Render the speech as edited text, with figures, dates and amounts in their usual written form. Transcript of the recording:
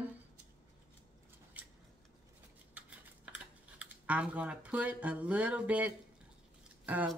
I'm gonna put a little bit of